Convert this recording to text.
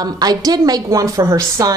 I did make one for her son.